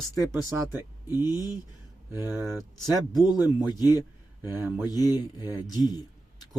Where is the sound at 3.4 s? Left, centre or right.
Centre.